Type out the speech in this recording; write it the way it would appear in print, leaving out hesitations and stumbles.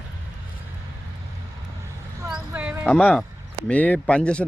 అమ్మా మీ పని చేసే.